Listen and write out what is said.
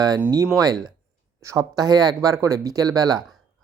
নিম অয়েল সপ্তাহে একবার করে বিকেলবেলা।